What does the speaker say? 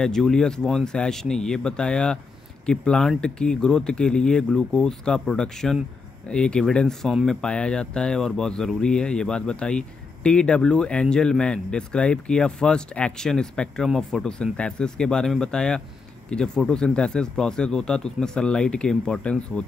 Julius von सैश ने ये बताया कि प्लांट की ग्रोथ के लिए ग्लूकोज का प्रोडक्शन एक एविडेंस फॉर्म में पाया जाता है और बहुत ज़रूरी है, ये बात बताई। TW Engelmann describe किया first action spectrum of photosynthesis के बारे में बताया कि जब फोटोसिंथेसिस प्रोसेस होता तो उसमें सनलाइट की इंपॉर्टेंस होती।